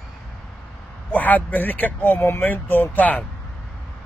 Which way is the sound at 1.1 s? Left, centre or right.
Left.